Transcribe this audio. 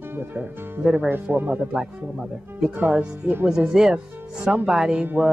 With her literary foremother, black foremother, because it was as if somebody